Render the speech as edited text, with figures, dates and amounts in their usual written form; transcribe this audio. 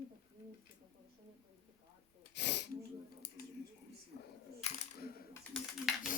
Może warto zrobić kursy, też kwalifikacje.